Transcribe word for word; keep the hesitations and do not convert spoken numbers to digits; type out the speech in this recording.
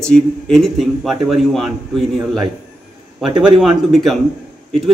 Achieve anything whatever you want to in your life. Whatever you want to become, it will.